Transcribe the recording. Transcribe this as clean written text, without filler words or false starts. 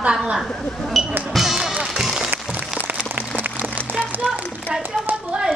啦。结果毋是代表我无爱。